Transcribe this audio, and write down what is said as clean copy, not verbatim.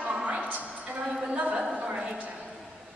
Marmite? And are you a lover or a hater?